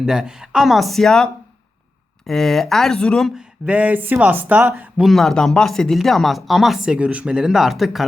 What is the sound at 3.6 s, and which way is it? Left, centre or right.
Speech, right.